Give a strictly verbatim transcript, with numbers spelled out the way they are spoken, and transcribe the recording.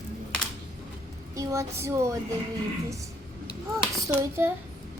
І оцього дивитись. О, стойте.